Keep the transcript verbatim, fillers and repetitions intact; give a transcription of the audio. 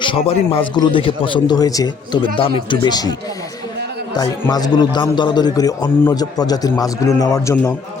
সবারই মাছগুলো দেখে পছন্দ হয়েছে, তবে দাম একটু বেশি। তাই মাছগুলোর দাম দরাদরি করে অন্য যে প্রজাতির মাছগুলো নেওয়ার জন্য।